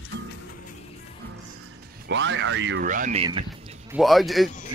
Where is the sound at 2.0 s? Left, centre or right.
Right.